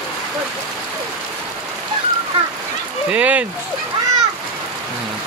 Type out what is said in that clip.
Vince!